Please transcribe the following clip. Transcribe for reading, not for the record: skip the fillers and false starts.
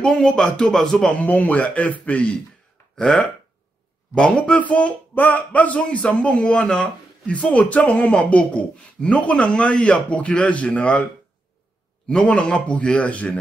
Bongo bato bazoba mbongo ya FPI, eh? Bango mpe fo bazongisa mbongo wana, il faut kotia bango maboko. Noko na ngai ya procureur général, noko na ngai procureur général.